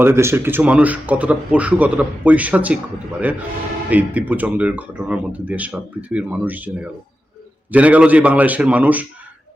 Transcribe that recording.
আমাদের দেশের কিছু মানুষ কতটা পশু, কতটা পৈশাচিক হতে পারে, এই দীপুচন্দ্রের ঘটনার মধ্যে দিয়ে সারা পৃথিবীর মানুষ জেনে গেল। জেনে গেল যে বাংলাদেশের মানুষ।